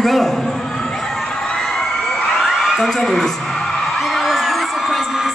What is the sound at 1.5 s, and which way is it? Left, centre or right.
Crowd, centre.